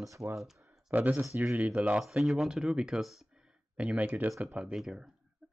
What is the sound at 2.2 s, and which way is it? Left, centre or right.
Speech, centre.